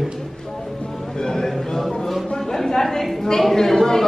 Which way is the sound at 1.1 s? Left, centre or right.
Centre.